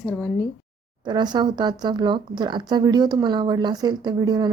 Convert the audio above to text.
सर्वांनी. तर असा होता आजचा व्लॉग. जर आजचा व्हिडिओ तुम्हाला आवडला असेल तर व्हिडिओला